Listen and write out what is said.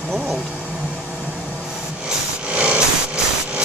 World.